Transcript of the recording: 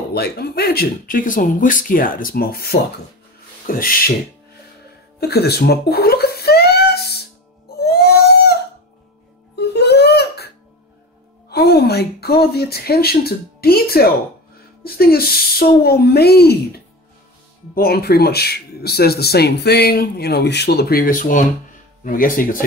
Like, imagine drinking some whiskey out of this motherfucker. Look at this shit. Look at this motherfucker. Ooh, look at this! Ooh, look! Oh my god, the attention to detail. This thing is so well made. Bottom pretty much says the same thing. You know, we saw the previous one. And I'm guessing you could take